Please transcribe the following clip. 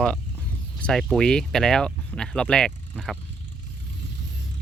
ใส่ปุ๋ยไปแล้วนะรอบแรกนะครับ